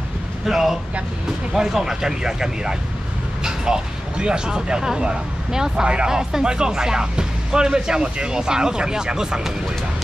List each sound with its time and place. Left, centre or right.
0.5 s speech: centre